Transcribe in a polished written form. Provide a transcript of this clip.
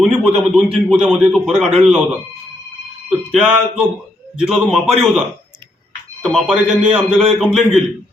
दोन्ही पोत्यामध्ये, 2-3 पोत्यामध्ये तो फरक आढळलेला होता. तर त्या जो जिथला जो मापारी होता, त्या मापारी त्यांनी आमच्याकडे कंप्लेंट केली.